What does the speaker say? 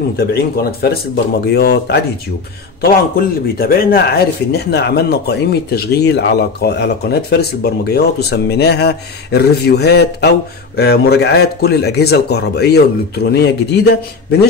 متابعين قناة فارس البرمجيات على اليوتيوب. طبعا كل اللي بيتابعنا عارف ان إحنا عملنا قائمة تشغيل على قناة فارس البرمجيات وسميناها الريفيوهات أو مراجعات كل الأجهزة الكهربائية والإلكترونية الجديدة.